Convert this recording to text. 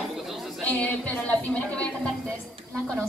Pero la primera que voy a cantar, ustedes la conocen.